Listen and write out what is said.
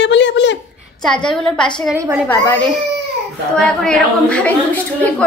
চার্জারগুলোর পাশে গেলেই বলে বাবা রে। তো এখন এরকম ভাবে দুষ্টুমি।